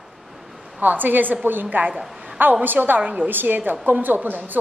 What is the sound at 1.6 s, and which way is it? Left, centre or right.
A woman's voice, right.